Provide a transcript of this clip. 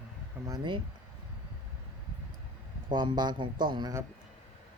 ประมาณนี้ ความบางของกล่องนะครับ